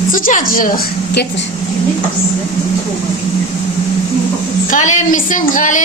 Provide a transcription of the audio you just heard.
Sıcacık. Getir. Kalem misin? Kalem.